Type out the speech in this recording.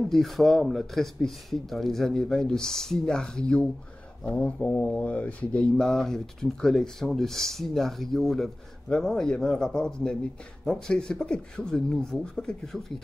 Des formes là, très spécifiques dans les années 20 de scénarios. Hein, chez Gallimard, il y avait toute une collection de scénarios. Là. Vraiment, il y avait un rapport dynamique. Donc, c'est pas quelque chose de nouveau, c'est pas quelque chose qui est